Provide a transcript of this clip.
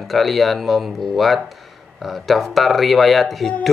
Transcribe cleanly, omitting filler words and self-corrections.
Kalian membuat daftar riwayat hidup.